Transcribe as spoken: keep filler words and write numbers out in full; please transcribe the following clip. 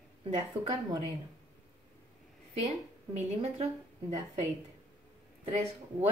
De azúcar moreno, cien milímetros de aceite, tres huevos.